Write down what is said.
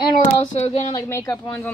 And we're also gonna like make up ones on